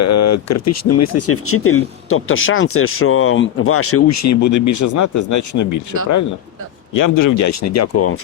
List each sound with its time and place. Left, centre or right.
0.0 s speech: left